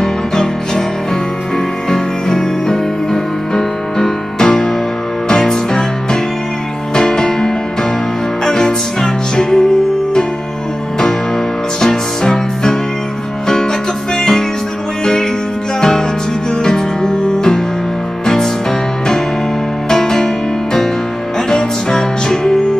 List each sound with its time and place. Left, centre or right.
0.0 s music: centre
1.9 s music: centre
7.0 s music: centre
11.8 s music: centre
16.6 s music: centre
19.9 s music: centre
21.5 s music: centre